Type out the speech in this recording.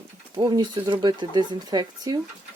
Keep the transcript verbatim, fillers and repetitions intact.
Повністю зробити дезінфекцію.